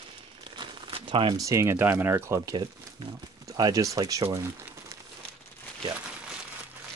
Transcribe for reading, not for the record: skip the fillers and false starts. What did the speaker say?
Time seeing a Diamond Art Club kit. I just like showing. Yeah.